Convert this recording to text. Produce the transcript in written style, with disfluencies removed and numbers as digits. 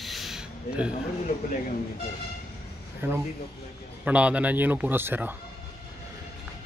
تے ایہنوں بنا دینا جی ایہنوں پورا سرا۔